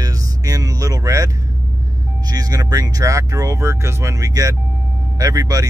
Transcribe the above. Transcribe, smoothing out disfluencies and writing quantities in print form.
Is in Little Red. She's gonna bring tractor over because when we get everybody